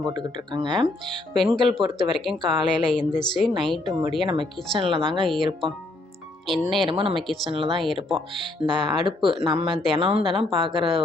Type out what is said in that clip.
போட்டுக்கிட்டு இருக்கேங்க. பெண்கள் பொறுத்த வரைக்கும் காலையில் எழுந்திரிச்சி நைட்டு முடிய நம்ம கிச்சனில் தாங்க இருப்போம். எந்நேரமும் நம்ம கிச்சனில் தான் இருப்போம். இந்த அடுப்பு நம்ம தினம் தினம் பார்க்குற.